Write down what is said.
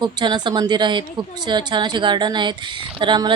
खूप छान असं मंदिर आहेत, खूप छान असे गार्डन आहेत. तर आम्हाला.